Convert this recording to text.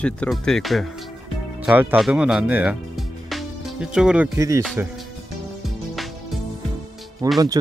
수 있도록 되어 있고요. 잘 다듬어 놨네요. 이쪽으로도 길이 있어요. 물론.